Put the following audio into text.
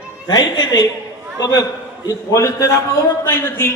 જાય કે નહીં? તો હવે એ પોલીસને આપણે ઓળખતા નથી.